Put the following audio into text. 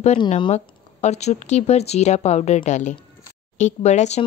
भर नमक और चुटकी भर जीरा पाउडर डालें। एक बड़ा चम्मच।